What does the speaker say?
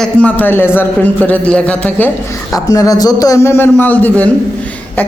এক মাথায় laser print করে লেখা থাকে। আপনারা যত এমএম এর মাল দিবেন।